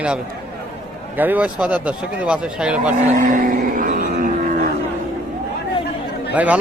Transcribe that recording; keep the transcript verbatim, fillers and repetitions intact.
হবে। গাভী বয়স ছ হাজার দর্শক, কিন্তু বাসের সাইকেল পার্সেন্ট আছে। ভাই ভালো।